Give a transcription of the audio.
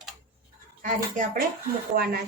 આ રીતે આપણે મૂકવાના.